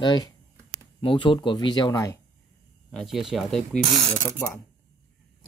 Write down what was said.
Đây, mấu chốt của video này chia sẻ tới quý vị và các bạn.